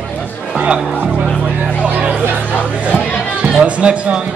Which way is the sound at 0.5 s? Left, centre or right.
Right.